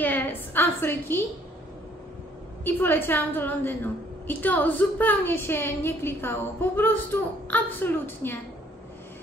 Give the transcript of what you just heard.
Z Afryki i poleciałam do Londynu. I to zupełnie się nie klikało. Po prostu absolutnie.